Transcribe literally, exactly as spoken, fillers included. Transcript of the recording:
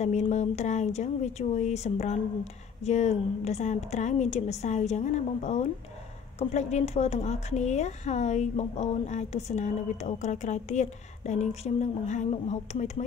តែមានមើមត្រាវអញ្ចឹងវាជួយសម្រន់យើងដោយសារត្រាវមានជាតិម្សៅអញ្ចឹងណាបងប្អូន។ កុំភ្លេចរៀនធ្វើទាំងអស់គ្នា ហើយបងប្អូនអាចទស្សនានៅវីដេអូក្រោយៗទៀត ដែលនាងខ្ញុំនឹងបង្ហាញមុខម្ហូបថ្មីៗ។